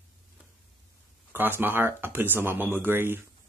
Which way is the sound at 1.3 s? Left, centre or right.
Right.